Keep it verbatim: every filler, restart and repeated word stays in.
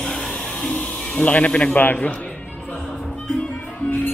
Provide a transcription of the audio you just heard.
Ang laki na pinagbago.